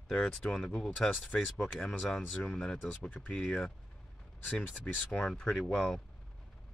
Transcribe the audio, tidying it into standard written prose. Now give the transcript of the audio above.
There it's doing the Google test, Facebook, Amazon, Zoom, and then it does Wikipedia. Seems to be scoring pretty well.